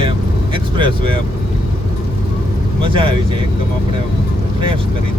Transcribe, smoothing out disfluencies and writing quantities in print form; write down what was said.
Express way, મજા આવી જાય એકદમ, આપણે ફ્રેશ કરી.